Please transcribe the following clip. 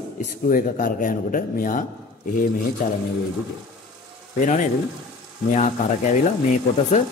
Screw එක කරකැවෙනකොට මෙයා එහෙ මෙහෙ චලනය වෙයිද කියලා. පේනව නේද? මෙයා කරකැවිලා මේ කොටස.